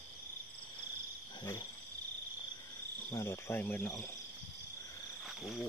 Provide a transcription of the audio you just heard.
เฮ้ย มารถไฟมืดเนาะ โอ้